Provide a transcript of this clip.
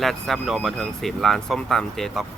แรดแซบนัวบันเทิงศิลป์ร้านส้มตำเจ๊ต๊อก